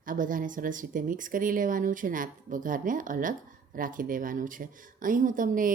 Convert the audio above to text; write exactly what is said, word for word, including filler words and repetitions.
આ બધાને સરસ રીતે મિક્સ કરી લેવાનું છે અને આ વઘારને અલગ રાખી દેવાનું છે. અહીં હું તમને.